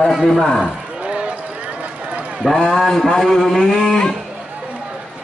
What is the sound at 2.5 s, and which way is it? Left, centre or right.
Speech, centre.